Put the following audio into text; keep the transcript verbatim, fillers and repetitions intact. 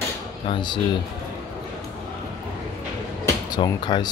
但是从开始。